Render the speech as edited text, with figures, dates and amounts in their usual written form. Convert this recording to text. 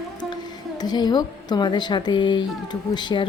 তো যাই হোক, তোমাদের সাথে এইটুকু শেয়ার।